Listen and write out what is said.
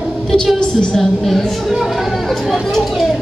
The Josephs out there.